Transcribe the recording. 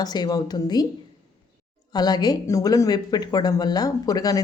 Save అవుతుంది. అలాగే నువ్వులను వేపి పెట్టుకోవడం వల్ల పురుగు అనేది.